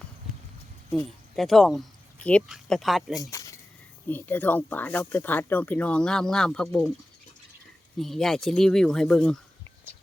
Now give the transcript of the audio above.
นี่ ตาทองเก็บไปผัดแล้วนี่ นี่ตาทองปาดเอาไปผัดเนาะพี่น้อง งามๆ ผักบุ้ง นี่ยายสิรีวิวให้เบิ่ง